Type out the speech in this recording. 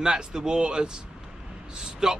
And that's the water's stopped.